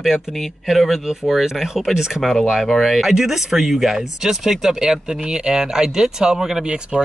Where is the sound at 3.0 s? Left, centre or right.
Centre.